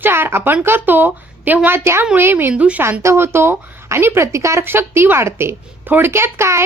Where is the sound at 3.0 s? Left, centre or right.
Right.